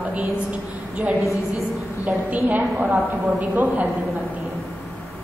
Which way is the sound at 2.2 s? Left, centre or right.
Right.